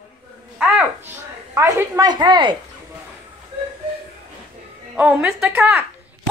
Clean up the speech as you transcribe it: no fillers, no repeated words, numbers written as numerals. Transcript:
Ouch! I hit my head. Oh, Mr. Cop!